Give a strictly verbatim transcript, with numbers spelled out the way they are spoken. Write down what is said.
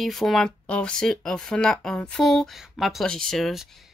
For my uh, uh, for not uh, for my plushie series.